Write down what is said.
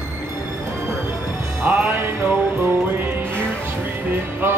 I know the way you treated